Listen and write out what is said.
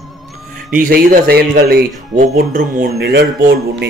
நீ செய்த செயல்களை ஒவ்வொன்றும் உன் நிழல் போல் உன்னை